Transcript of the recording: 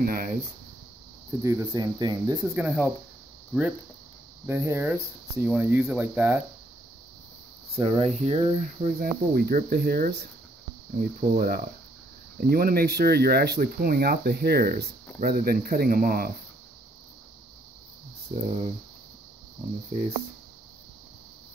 Knives to do the same thing. This is going to help grip the hairs, so you want to use it like that. So right here, for example, we grip the hairs and we pull it out. And you want to make sure you're actually pulling out the hairs rather than cutting them off. So on the face.